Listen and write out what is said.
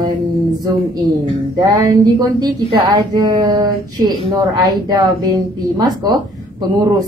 Zoom in. Dan di konti kita ada Cik Nur Aida binti Masko, pengurus.